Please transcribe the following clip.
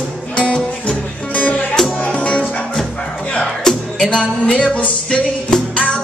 And I never stay out.